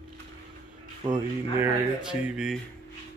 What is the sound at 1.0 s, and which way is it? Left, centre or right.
Speech, centre.